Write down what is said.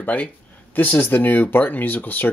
Everybody, this is the new Barton Musical